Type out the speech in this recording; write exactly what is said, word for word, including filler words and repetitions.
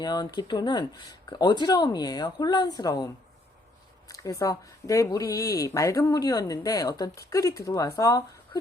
기토는 그 어지러움이에요. 혼란스러움. 그래서 내 물이 맑은 물이었는데 어떤 티끌이 들어와서.